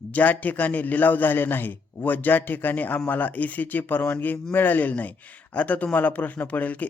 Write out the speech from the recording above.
ज्या ठिकाणी लिलाव झाले नाही व ज्या ठिकाणी आम्हाला ECची परवानगी मिळालेली नाही. आता तुम्हाला प्रश्न पडेल की